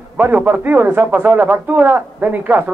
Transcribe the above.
Varios partidos les han pasado la factura. Denis Castro.